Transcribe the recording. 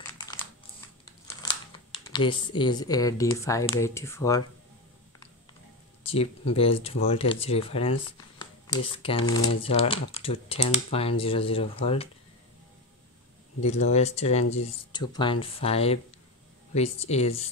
This is a D584 chip based voltage reference. This can measure up to 10.00 volt. The lowest range is 2.5, which is